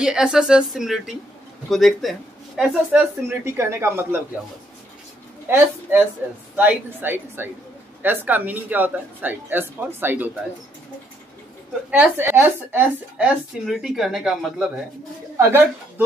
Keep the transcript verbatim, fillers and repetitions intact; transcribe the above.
ये S S S similarity को देखते हैं। S S S similarity कहने का मतलब क्या हुआ? S S S side side side, S का मीनिंग क्या होता है? Side, S for side होता है। तो S S S S similarity कहने का मतलब है अगर दो।